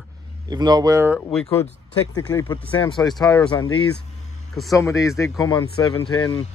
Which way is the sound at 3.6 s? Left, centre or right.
Left.